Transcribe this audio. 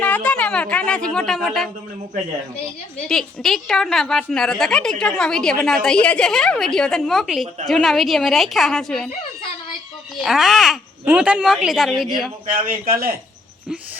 હતા ને અમારા કાનાથી મોટા મોટા. હું તમને મૂકી જાય. ટિકટોક ના પાર્ટનર હતા કા, ટિકટોક માં વિડીયો બનાવતા. ઈ હજે હે વિડીયો તને મોકલી, જૂના વિડીયો મેં રાખ્યા હાસુ એને. હા, હું તને મોકલી તારો વિડીયો. મૂકે આવી કાલે.